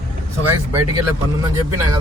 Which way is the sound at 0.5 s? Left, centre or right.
Centre.